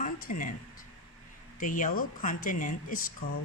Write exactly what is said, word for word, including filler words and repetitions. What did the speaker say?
Continent. The yellow continent is called